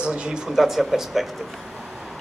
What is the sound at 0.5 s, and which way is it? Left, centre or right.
Speech, centre.